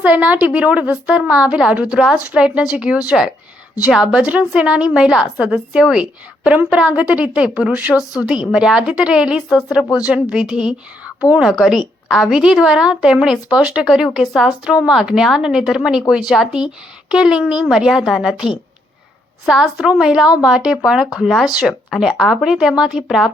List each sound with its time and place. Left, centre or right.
0.0 s a woman's voice: right
4.0 s a woman's voice: centre
11.5 s a woman's voice: centre